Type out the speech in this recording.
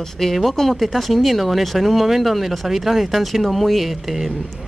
¿Vos cómo te estás sintiendo con eso? En un momento donde los arbitrajes están siendo muy